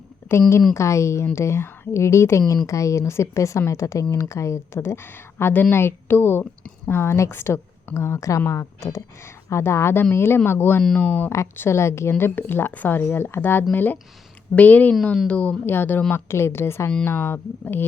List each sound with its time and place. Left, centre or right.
0.3 s speech: left
11.5 s speech: left
16.1 s speech: left